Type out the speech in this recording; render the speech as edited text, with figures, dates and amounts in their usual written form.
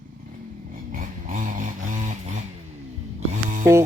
ปลูก